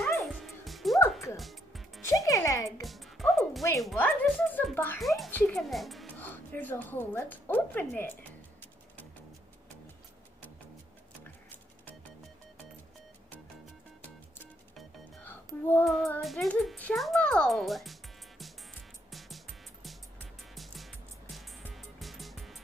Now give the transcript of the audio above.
Guys, look! Chicken egg! Oh, wait, what? This is a Bahrain chicken egg. There's a hole. Let's open it. Whoa, there's a jello.